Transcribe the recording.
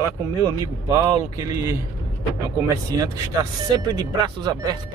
Falar com meu amigo Paulo, que ele é um comerciante que está sempre de braços abertos.